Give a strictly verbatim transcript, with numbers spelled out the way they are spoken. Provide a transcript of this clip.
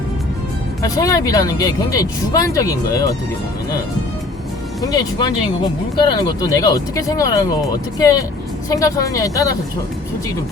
생활비라는 게 굉장히 주관적인 거예요. 어떻게 보면은 굉장히 주관적인 거고, 물가라는 것도 내가 어떻게 생각하는 거, 어떻게 생각하느냐에 따라서 저- 솔직히 좀.